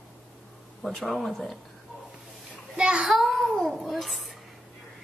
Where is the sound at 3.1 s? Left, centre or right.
Centre.